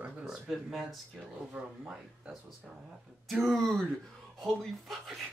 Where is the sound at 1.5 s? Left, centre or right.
Centre.